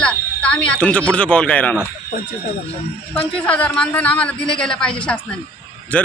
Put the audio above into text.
तर आम्ही आता तुमचं पुढचं पाऊल काय राहणार? 25,000 मानधन आम्हाला दिले गेलं पाहिजे शासनाने. जर.